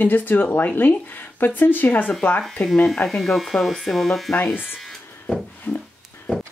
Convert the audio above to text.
Can just do it lightly, but since she has a black pigment, I can go close. It will look nice.